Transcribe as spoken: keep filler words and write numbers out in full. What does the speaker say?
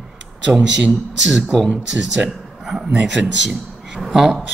忠心至公至正啊，那份心。好。